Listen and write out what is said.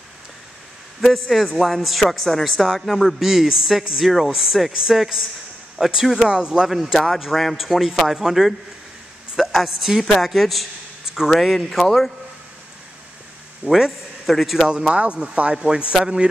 This is Lenz Truck Center, stock number B6066, a 2011 Dodge Ram 2500. It's the ST package. It's gray in color with 32,000 miles and the 5.7 liter.